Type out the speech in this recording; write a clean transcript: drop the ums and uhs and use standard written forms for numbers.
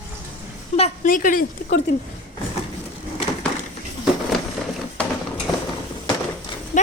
ಬಾ, ನೀ ಕಡೆ ಕೊಡ್ತೀನಿ.